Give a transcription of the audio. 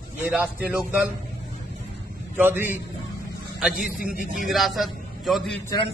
ये राष्ट्रीय लोकदल चौधरी अजीत सिंह जी की विरासत, चौधरी चरण।